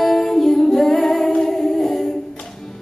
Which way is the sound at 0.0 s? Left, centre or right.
Centre.